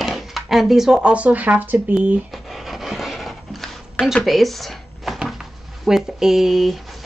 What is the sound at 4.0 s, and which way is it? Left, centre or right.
Speech, centre.